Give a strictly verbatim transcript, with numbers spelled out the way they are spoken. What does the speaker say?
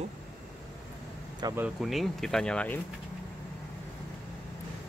Kabel kuning kita nyalain.